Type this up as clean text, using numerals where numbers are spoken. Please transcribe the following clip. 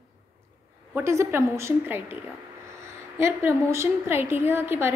What is the promotion criteria? यार promotion criteria के बारे